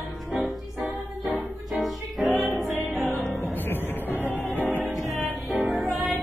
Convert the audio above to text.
27 languages, she couldn't say no. Poor Jenny Bright.